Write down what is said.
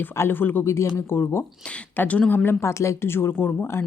আলু ফুলকপি দিয়ে আমি করব। তার জন্য ভাবলাম পাতলা একটু ঝোল করব। আর